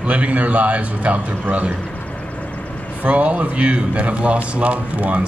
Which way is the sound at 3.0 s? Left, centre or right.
Right.